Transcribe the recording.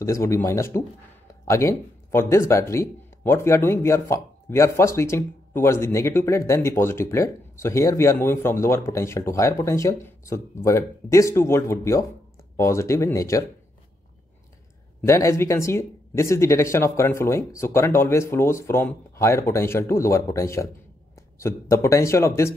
So this would be -2. Again, for this battery, what we are doing, we are first reaching towards the negative plate, then the positive plate. So here we are moving from lower potential to higher potential. So this 2 volt would be of positive in nature. Then as we can see, this is the direction of current flowing. So current always flows from higher potential to lower potential. So the potential of this